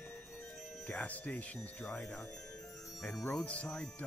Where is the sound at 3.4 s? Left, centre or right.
Left.